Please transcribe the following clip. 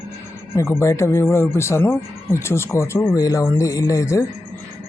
మీకు బయట వ్యూ కూడా చూపిస్తాను, మీరు చూసుకోవచ్చు. ఇలా ఉంది ఇల్లు అయితే.